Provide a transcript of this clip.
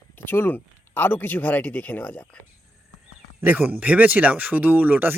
তো চলুন আরও কিছু ভ্যারাইটি দেখে নেওয়া যাক। দেখুন, ভেবেছিলাম শুধু লোটাস।